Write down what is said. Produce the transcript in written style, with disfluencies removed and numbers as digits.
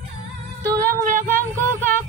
Tulang belakangku kaku.